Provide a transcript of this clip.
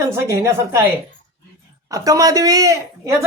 त्यांचं घेण्यासारखं आहे. अक्का महादेवी याचा.